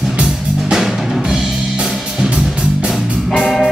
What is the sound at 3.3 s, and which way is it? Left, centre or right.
Music, centre.